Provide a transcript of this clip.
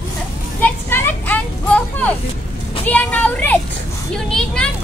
Let's collect and go home. We are now rich. You need not.